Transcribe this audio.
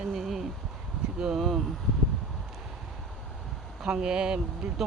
아니, 지금 강에 물도.